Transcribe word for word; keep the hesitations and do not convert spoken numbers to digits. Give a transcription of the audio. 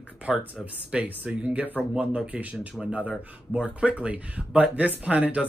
parts of space. So you can get from one location to another more quickly. But this planet doesn't